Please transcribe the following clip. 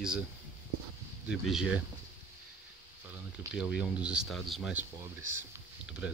Do IBGE, falando que o Piauí é um dos estados mais pobres do Brasil.